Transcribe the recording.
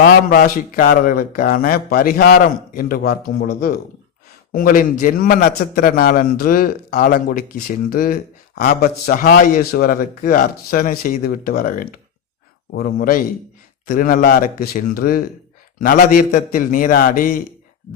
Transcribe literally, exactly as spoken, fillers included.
துலாம் ராசிக்காரர்களுக்கான பரிகாரம் என்று பார்க்கும் பொழுது, உங்களின் ஜென்ம நட்சத்திர நாளன்று ஆலங்குடிக்கு சென்று ஆபத் சகாயேஸ்வரருக்கு அர்ச்சனை செய்துவிட்டு வர வேண்டும். ஒரு முறை திருநள்ளாறுக்கு சென்று நலதீர்த்தத்தில் நீராடி.